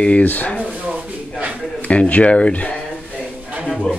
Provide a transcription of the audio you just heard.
I don't know if he got rid of And Jared. Thing. I have to